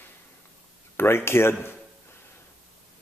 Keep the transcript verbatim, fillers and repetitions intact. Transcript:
Great kid.